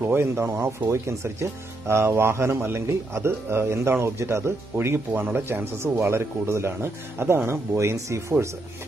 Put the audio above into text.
Flow എന്താണോ ആ ഫ്ലോയ്ക്ക് അനുസരിച്ച് വാഹനം അല്ലെങ്കിൽ അത് എന്താണോ ഒബ്ജക്റ്റ് അത് ഒഴുകി പോകാനുള്ള ചാൻസസ് വളരെ കൂടുതലാണ്. അതാണ് ബോയൻസി ഫോഴ്സ്.